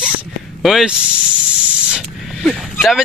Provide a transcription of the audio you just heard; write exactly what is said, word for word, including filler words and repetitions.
Wis. Cabe.